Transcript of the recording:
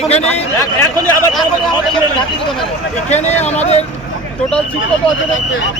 এখানে আমাদের total seat কত আছে রে?